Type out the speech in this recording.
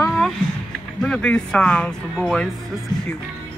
Oh, look at these signs for boys. It's cute.